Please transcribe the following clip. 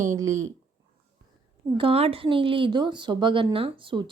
ನೀಲಿ. ಗಾಢ ನೀಲಿ ಇದು ಸೊಬಗನ್ನು ಸೂಚಿಸುತ್ತೆ.